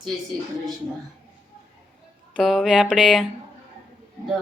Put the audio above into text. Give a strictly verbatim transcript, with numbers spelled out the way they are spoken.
જય શ્રી કૃષ્ણ. તો હવે આપણે.